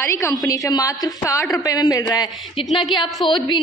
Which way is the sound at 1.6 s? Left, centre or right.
Left.